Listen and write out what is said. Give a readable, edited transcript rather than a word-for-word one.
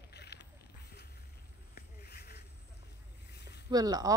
វាល្អ។